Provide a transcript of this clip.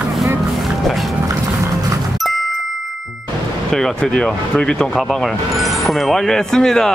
가시죠. 저희가 드디어 루이비통 가방을 구매 완료했습니다.